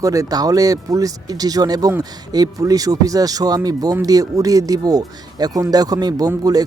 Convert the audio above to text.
করে তাহলে police station এবং এই পুলিশ অফিসার সহ আমি বোম দিয়ে উড়িয়ে দিব। এখন দেখো আমি বোমগুলো।